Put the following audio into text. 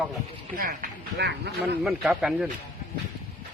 ค่ะล่างเนาะ มันกลับกันอยู่นี่